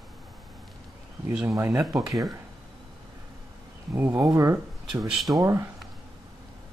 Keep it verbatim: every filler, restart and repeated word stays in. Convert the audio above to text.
I'm using my netbook here. Move over to restore.